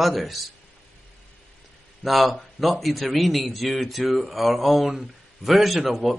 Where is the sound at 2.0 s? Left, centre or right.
Centre.